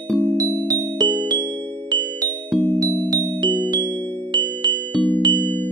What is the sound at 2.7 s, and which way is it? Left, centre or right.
Music, right.